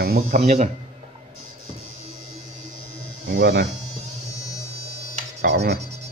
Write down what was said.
Mức thấp nhất này. Lên này. Chọn này.